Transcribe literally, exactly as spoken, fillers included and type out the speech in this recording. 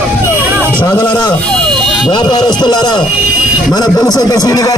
సోదరులారా, వ్యాపారస్తులారా, మన బొలిశెట్టి శ్రీని గారు.